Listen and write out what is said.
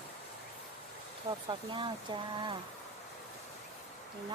ถั่วฝักยาวจ้า นี่เนาะ